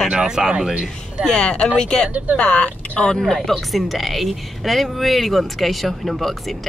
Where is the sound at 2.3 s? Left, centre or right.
Left.